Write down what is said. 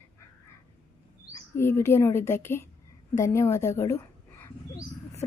ಈ ವಿಡಿಯೋ ನೋಡಿದ್ದಕ್ಕೆ ಧನ್ಯವಾದಗಳು.